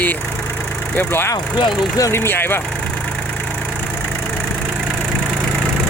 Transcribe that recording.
เรียบร้อยอ้าวเครื่องดูเครื่องที่มีไอป่ะ